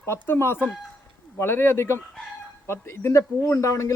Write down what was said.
10 മാസം വളരെയധികം ഇതിന്റെ പൂവുണ്ടാവണമെങ്കിൽ.